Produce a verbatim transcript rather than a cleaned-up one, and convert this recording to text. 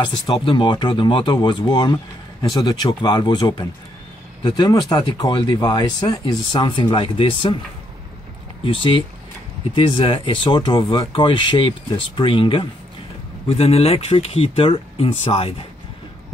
Stopped the motor, the motor was warm, and so the choke valve was open. The thermostatic coil device is something like this. You see, it is a, a sort of coil-shaped spring with an electric heater inside.